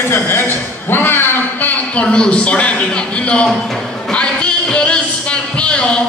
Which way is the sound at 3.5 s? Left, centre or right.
Centre.